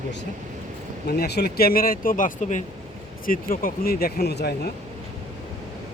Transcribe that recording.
করছে। মানে আসলে ক্যামেরায় তো বাস্তবে চিত্র কখনোই দেখানো যায় না।